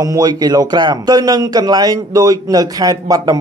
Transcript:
1គីឡូក្រាម ទៅនឹងកន្លែងដូចនៅខេត្តបាត់ដំ